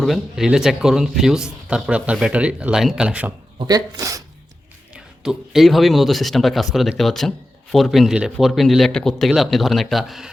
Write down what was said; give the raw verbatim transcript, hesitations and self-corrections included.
করবেন, relay check করুন, fuse, তারপরে আপনার battery line connection. ওকে, তো এইভাবেই মূলত সিস্টেমটা কাজ করে। দেখতে পাচ্ছেন four pin relay, four pin relay একটা করতে গেলে আপনি ধরেন একটা।